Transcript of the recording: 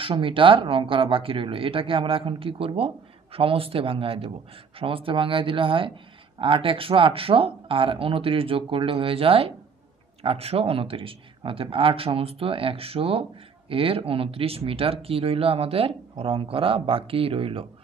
Metre রং করা বাকি রইল। এটাকে আমরা এখন কি করব? সমস্তে ভাঙ্গায় দেব। সমস্ত ভাঙ্গায় দিলে হয় 8 100 800, আর 29 যোগ করলে হয়ে যায় 829। অতএব 8 সমস্ত 100 এর 29 মিটার কি রইল আমাদের? রং করা বাকি রইল।